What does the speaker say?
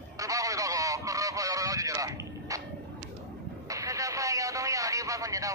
68公里到口，客车快101进来。客车快101，68公里到。